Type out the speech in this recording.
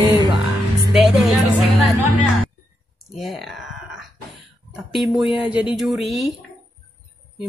Wah, steady kawan. Yeah. Tapi mu ya jadi juri.